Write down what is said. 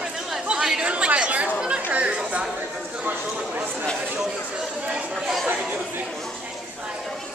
You're doing my arm's gonna hurt.